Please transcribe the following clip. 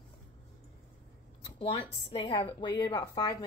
Once they have waited about 5